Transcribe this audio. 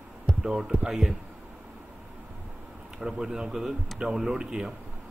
.in. അവിടെ പോയിട്ട് നമുക്കത് ഡൗൺലോഡ് ചെയ്യാം.